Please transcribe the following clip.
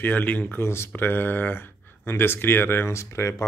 Fie link în descriere înspre.